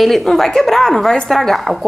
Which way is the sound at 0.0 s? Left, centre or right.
Centre.